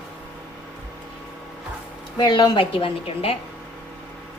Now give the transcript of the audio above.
വെള്ളവും വറ്റി വന്നിട്ടുണ്ട്.